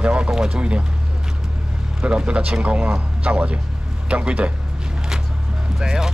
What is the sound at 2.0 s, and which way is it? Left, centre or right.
Speech, right.